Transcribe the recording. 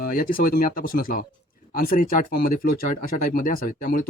याची सवय तुम्ही आत्तापासूनच लावा. आन्सर हे चार्ट फॉर्ममध्ये, फ्लो चार्ट अशा टाईपमध्ये असावेत. त्यामुळे.